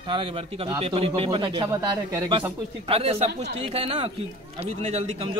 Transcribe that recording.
18 की भर्ती का भी पेपर तो आप तो उनको बहुत अच्छा बता रहे, कह रहे कि सब कुछ ठीक। अरे सब कुछ ठीक है ना, कि अभी इतने जल्दी कमजोर।